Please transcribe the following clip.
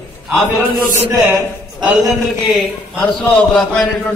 ఆ పిల్లలు చూస్తుంటే తల్లిదండ్రులకి మనసులో ఒక రకమైనటువంటి.